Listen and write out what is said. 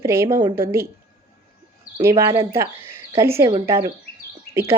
ప్రేమ ఉంటుంది. వారంతా కలిసే ఉంటారు. ఇక.